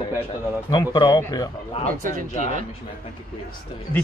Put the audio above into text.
Non proprio. Non sei gentile? Mi ci mette anche questa.